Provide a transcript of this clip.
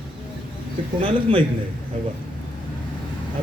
ते कोणालाच माहीत नाही. हवा.